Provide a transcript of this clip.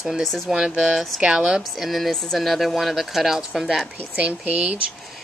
This is one of the scallops, and then this is another one of the cutouts from that same page.